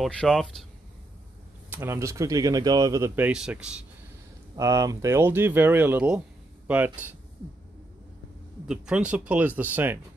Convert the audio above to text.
Shaft, and I'm just quickly going to go over the basics. They all do vary a little, but the principle is the same.